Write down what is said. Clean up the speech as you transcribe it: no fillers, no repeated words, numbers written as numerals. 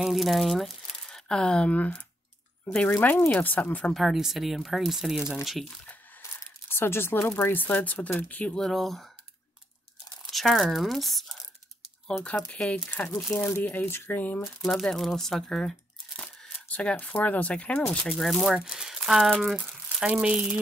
$9.99. They remind me of something from Party City, and Party City isn't cheap. So just little bracelets with their cute little charms. Little cupcake, cotton candy, ice cream. Love that little sucker. So I got four of those. I kind of wish I grabbed more. I may